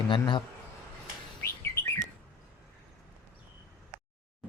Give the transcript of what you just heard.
อย่างนั้นนะครับ